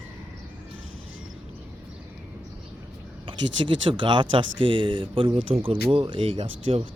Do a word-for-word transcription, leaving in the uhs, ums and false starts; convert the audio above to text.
কিছু কিছু গাছ আজকে পরিবর্তন করব। এই গাছটিও।